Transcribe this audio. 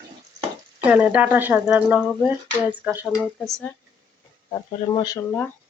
এখানে ডাঁটা শাক রান্না হবে, পেঁয়াজ কষানো হইতেছে, তারপরে মশলা।